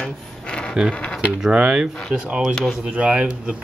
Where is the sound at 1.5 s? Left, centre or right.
Centre.